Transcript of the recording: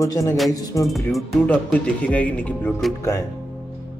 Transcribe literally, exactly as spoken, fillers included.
Watch है ना guys, उसमें ब्लूटूथ आपको दिखेगा कि नहीं कि ब्लूटूथ कहाँ है।